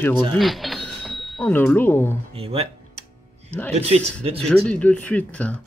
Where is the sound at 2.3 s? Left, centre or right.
Centre.